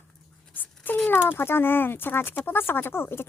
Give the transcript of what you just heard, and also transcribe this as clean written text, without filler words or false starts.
스틸러 버전은 제가 직접 뽑았어가지고 이제.